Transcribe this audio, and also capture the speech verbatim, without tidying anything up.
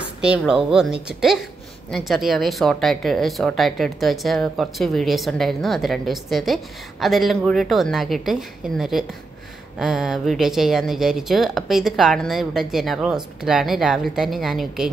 ദിവസത്തെ വ്ളോഗ് ഒന്നിച്ചിട്ട് ഞാൻ ചെറിയ ചെറിയ ഷോർട്ടായിട്ട് ഷോർട്ടായിട്ട് എടുത്ത് വെച്ച കുറച്ച് വീഡിയോസ് ഉണ്ടായിരുന്നു. അത് രണ്ട് ദിവസത്തേത് അതെല്ലാം കൂടിയിട്ട് ഒന്നാക്കിയിട്ട് ഇന്നൊരു വീഡിയോ ചെയ്യാമെന്ന് വിചാരിച്ചു. അപ്പോൾ ഇത് കാണുന്നത് ഇവിടെ ജനറൽ ഹോസ്പിറ്റലാണ്. രാവിലെ തന്നെ ഞാൻ.